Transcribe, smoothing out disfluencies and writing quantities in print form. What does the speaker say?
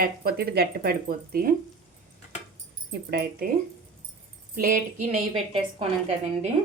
లేకపోతే ఇది గట్టి పడిపోద్ది. ఇప్పుడైతే ప్లేట్కి నెయ్యి పెట్టేసుకున్నాం కదండి.